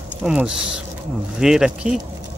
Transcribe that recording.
Vamos ver aqui.